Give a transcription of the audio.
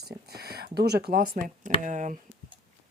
Дуже класний.